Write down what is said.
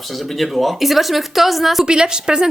Żeby nie było. I zobaczymy, kto z nas kupi lepszy prezent.